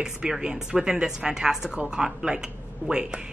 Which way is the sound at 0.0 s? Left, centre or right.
Centre.